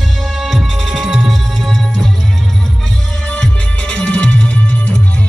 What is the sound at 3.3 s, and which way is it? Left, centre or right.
Music, left.